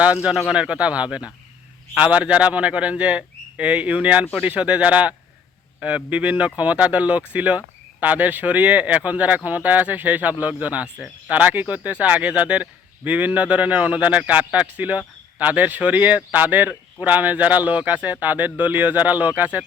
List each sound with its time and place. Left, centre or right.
0.0 s a man's voice: centre